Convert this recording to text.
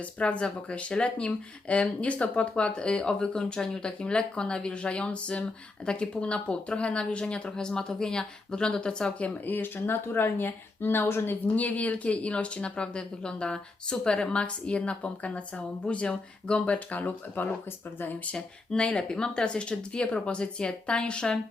Sprawdza w okresie letnim. Jest to podkład o wykończeniu takim lekko nawilżającym, takie pół na pół, trochę nawilżenia, trochę zmatowienia. Wygląda to całkiem jeszcze naturalnie, nałożony w niewielkiej ilości, naprawdę wygląda super. Max jedna pompka na całą buzię, gąbeczka lub paluchy sprawdzają się najlepiej. Mam teraz jeszcze dwie propozycje tańsze.